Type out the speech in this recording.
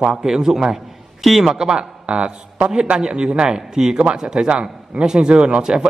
Khóa cái ứng dụng này. Khi mà các bạn tắt hết đa nhiệm như thế này thì các bạn sẽ thấy rằng Messenger nó sẽ vẫn.